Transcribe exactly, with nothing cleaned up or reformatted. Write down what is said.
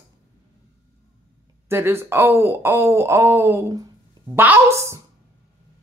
That is old, old, old boss.